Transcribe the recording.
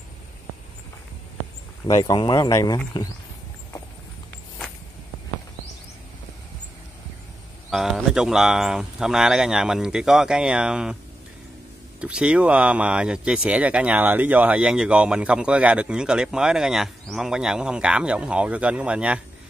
Đây còn mới hôm đây nữa. Nói chung là hôm nay đó cả nhà mình chỉ có cái chút xíu mà chia sẻ cho cả nhà là lý do thời gian vừa rồi mình không có ra được những clip mới đó cả nhà. Mong cả nhà cũng thông cảm và ủng hộ cho kênh của mình nha.